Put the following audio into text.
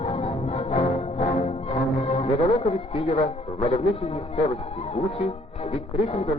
Недалеко від Києва, в мальовничій місцевості Бучі, відкритий.